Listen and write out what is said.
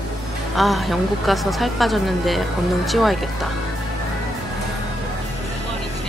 아, 영국 가서 살 빠졌는데 얼른 찌워야겠다.